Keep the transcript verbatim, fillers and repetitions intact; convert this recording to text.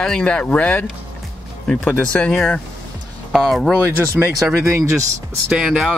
Adding that red, let me put this in here, uh, really just makes everything just stand out.